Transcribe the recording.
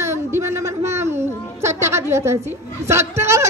Demand number আমার 4 টাকা দিবা চাইছি। 4 টাকা।